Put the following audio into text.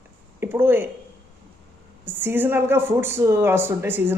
ఇప్పుడు సీజనల్గా ఫ్రూట్స్ వస్తుంటాయి. సీజనల్.